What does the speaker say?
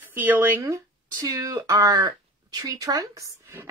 feeling to our tree trunks.